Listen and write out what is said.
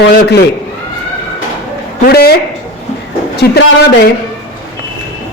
ओळखले. पुढे चित्रामध्ये.